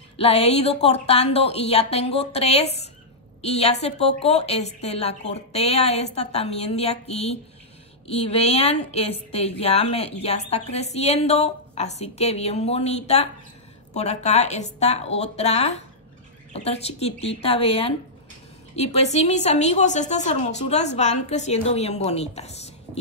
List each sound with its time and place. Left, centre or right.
0.2 s a woman's voice: left